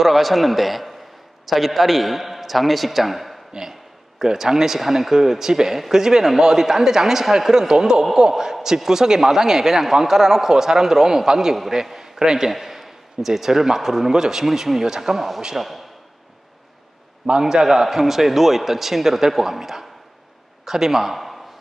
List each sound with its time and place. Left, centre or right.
0.0 s a man's voice: centre
4.2 s a man's voice: centre
17.4 s a man's voice: centre